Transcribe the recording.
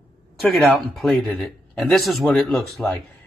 Took it out and plated it. And this is what it looks like.